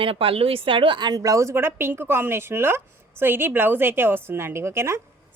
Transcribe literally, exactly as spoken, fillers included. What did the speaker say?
పళ్ళు ఇస్తాడు. And blouse కూడా పింక్ కాంబినేషన్లో. సో ఇది బ్లౌజ్ అయితే వస్తుందండి, ఓకేనా?